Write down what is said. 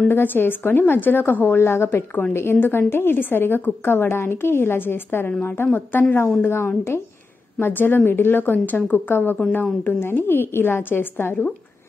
రౌండ్గా చేసుకొని మధ్యలో ఒక హోల్ లాగా పెట్టుకోండి, ఎందుకంటే ఇది సరిగా కుక్ అవ్వడానికి ఇలా చేస్తారనమాట. మొత్తం రౌండ్గా ఉంటే మధ్యలో మిడిల్లో కొంచెం కుక్ అవ్వకుండా ఉంటుందని ఇలా చేస్తారు.